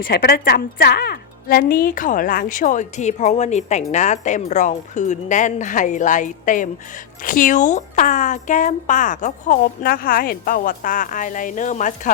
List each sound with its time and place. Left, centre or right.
0.0 s speech: left